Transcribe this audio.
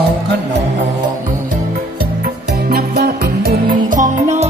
คะนอง นับว่าเป็นบุญของน้อ